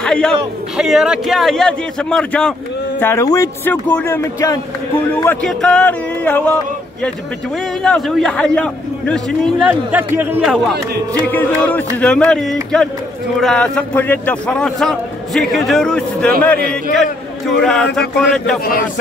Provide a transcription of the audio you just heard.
Ḥya, ḥira-k yeɛya di tmerǧa, terwi-d seg kul mkan, kul wa k-iqqar yehwa. Ya d Bedwi neɣ d Uyeḥya, nutni nnan-d akka i ɣ-yehwa. Zik drus d Marikan, tura teqqel-d Fransa. Zik drus d Marikan, tura teqqel-d Fransa.